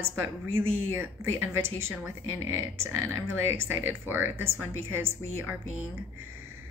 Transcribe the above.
But really the invitation within it. And I'm really excited for this one because we are being